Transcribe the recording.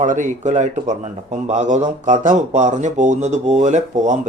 വളരെ ഈക്വലായിട്ട് പറഞ്ഞിട്ടുണ്ട്. അപ്പം ഭാഗവതം കഥ പറഞ്ഞു പോകുന്നത് പോലെ പോകാൻ.